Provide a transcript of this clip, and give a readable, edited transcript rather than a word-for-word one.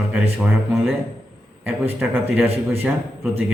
সরকারি সহায়ক মূল্যে 21 টাকা 83 পয়সা প্রতি।